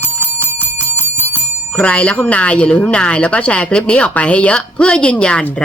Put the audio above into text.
ใครและคำนายอย่าลืมทำนายแล้วก็แชร์คลิปนี้ออกไปให้เยอะเพื่อยืนยัน